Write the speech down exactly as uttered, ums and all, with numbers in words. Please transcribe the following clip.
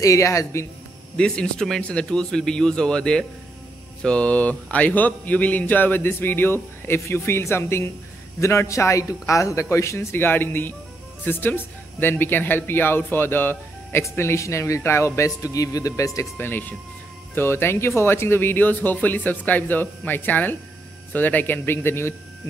Area has been, these instruments and the tools will be used over there. So I hope you will enjoy with this video. If you feel something, do not shy to ask the questions regarding the systems, then we can help you out for the explanation and we'll try our best to give you the best explanation. So thank you for watching the videos. Hopefully subscribe the my channel so that I can bring the new